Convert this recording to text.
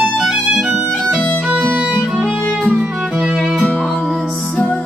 On the